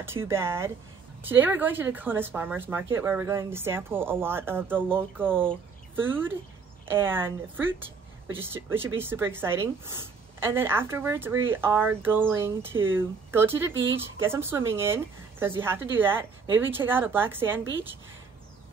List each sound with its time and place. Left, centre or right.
0.0 s speech: centre